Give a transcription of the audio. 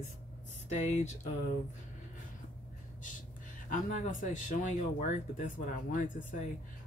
Stage of, I'm not gonna say showing your worth, but that's what I wanted to say.